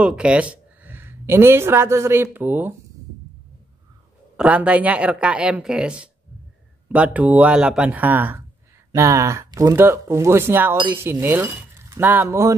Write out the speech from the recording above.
Guys. Ini 100.000. Rantainya RKM guys, 428H. Nah, untuk bungkusnya orisinil, namun